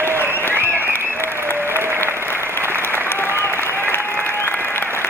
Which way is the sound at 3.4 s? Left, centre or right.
Left.